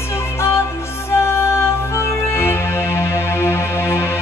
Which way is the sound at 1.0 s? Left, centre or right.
Left.